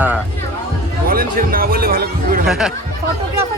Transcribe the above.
বলেন, সে না বললে ভালো করে। ফটোগ্রাফার।